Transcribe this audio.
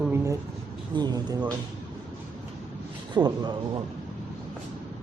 Ni tengok ni. Wallah.